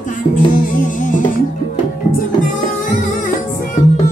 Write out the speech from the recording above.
Kane. Jenang.